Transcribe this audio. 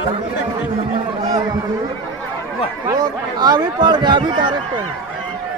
वो अभी पड़ गया, अभी डायरेक्ट है।